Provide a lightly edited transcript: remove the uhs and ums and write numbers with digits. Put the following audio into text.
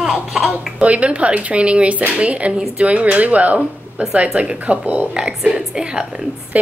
Well, we've been potty training recently and he's doing really well. Besides like a couple accidents, it happens.